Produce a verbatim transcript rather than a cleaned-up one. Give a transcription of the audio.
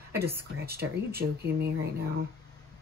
I just scratched it. Are you joking me right now?